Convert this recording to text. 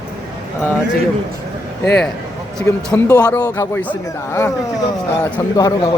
지금 전도하러 가고 있습니다. 전도하러 가고.